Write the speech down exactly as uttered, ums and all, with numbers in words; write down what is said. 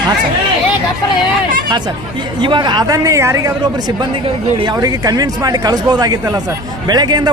ಹಾಂ ಸರ್, ಹಾಂ ಸರ್. ಇವಾಗ ಅದನ್ನೇ ಯಾರಿಗಾದ್ರೂ ಒಬ್ರು ಸಿಬ್ಬಂದಿಗಳಿಗೆ ಹೇಳಿ ಅವರಿಗೆ ಕನ್ವಿನ್ಸ್ ಮಾಡಿ ಕಳಿಸ್ಬೋದಾಗಿತ್ತಲ್ಲ ಸರ್, ಬೆಳಗ್ಗೆಯಿಂದ.